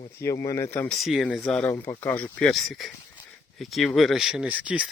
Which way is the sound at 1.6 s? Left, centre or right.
Left.